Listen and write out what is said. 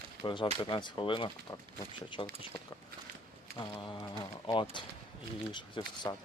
Полежав 15 хвилинок, так, взагалі чітко-чітко. От, і що хотів сказати.